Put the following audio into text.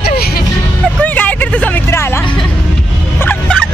कुल गायत्री, तुझा मित्र आला.